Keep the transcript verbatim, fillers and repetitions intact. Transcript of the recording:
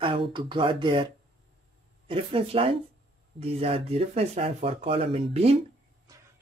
I have to draw their reference lines. These are the reference line for column and beam.